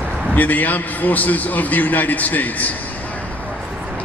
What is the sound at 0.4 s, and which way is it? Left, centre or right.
A man's voice, left.